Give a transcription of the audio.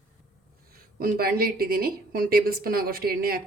ಒಂದು ಬಾಣಲಿ ಇಟ್ಟಿದ್ದೀನಿ. 1 ಟೇಬಲ್ ಸ್ಪೂನ್ ಆಗೋಷ್ಟು ಎಣ್ಣೆ.